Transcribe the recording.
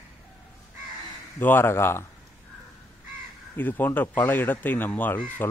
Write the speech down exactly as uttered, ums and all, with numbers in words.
துவாரகா, இது போன்ற பல இடத்தை நம்மால் சொல்ல.